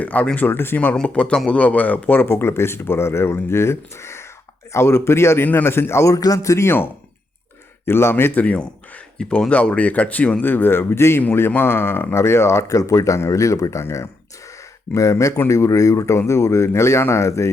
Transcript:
அப்படின்னு சொல்லிட்டு சீமான் ரொம்ப பொத்தாம் பொதுவாக போகிற போக்கில் பேசிட்டு போகிறாரு ஒழிஞ்சு, அவர் பெரியார் என்னென்ன செஞ்சு அவருக்கெல்லாம் தெரியும், எல்லாமே தெரியும். இப்போ வந்து அவருடைய கட்சி வந்து விஜய் மூலியமாக நிறைய ஆட்கள் போயிட்டாங்க, வெளியில் போயிட்டாங்க. மேற்கொண்டு இவர்கிட்ட வந்து ஒரு நிலையான